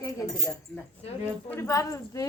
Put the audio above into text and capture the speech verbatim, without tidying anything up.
எப்படி பாரு.